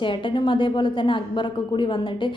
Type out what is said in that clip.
ചേട്ടനും അതേപോലെ തന്നെ അക്ബറൊക്കെ കൂടി വന്നിട്ട്.